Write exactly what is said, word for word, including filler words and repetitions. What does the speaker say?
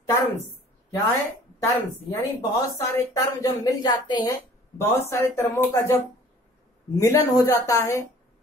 Terms. क्या है? Terms, यानी बहुत सारे टर्म जब मिल जाते हैं, बहुत सारे टर्मों का जब मिलन हो जाता है।